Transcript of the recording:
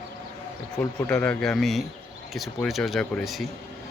ফুল ফোটার আগে আমি কিছু পরিচর্যা করেছি।